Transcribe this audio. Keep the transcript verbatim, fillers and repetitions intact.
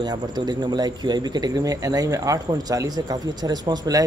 यहाँ बढ़ते हुए देखने मिला है। Q I B category में एन आई में आठ पॉइंट चालीस है, काफ़ी अच्छा रिस्पॉन्स मिला है।